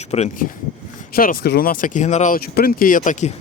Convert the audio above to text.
Чупринки. Ще раз скажу, у нас як і генерала Чупринки є, так і